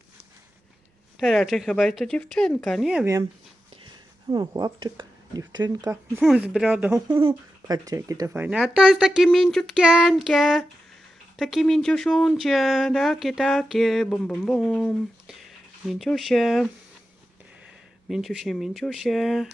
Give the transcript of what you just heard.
To raczej chyba jest to dziewczynka, nie wiem. O, chłopczyk, dziewczynka z brodą. Patrzcie, jakie to fajne. A to jest takie mięciutkienkie. Takie mięciusiuncie, takie, takie, bum, bum, bum. Mięciusie. Mięciusie, mięciusie.